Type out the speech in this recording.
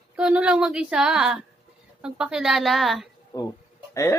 Ikaw na lang mag-isa. Magpakilala. Oh. Eh,